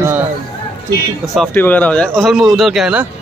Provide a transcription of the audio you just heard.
हाँ, तो सॉफ्टी वगैरह हो जाए। असल में उधर क्या है ना।